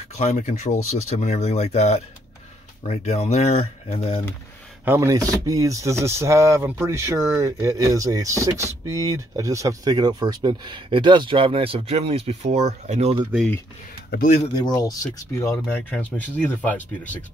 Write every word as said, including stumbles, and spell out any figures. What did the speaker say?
Climate control system and everything like that right down there. And then how many speeds does this have? I'm pretty sure it is a six speed. I just have to take it out for a spin. It does drive nice. I've driven these before. I know that they, I believe that they were all six speed automatic transmissions, either five speed or six.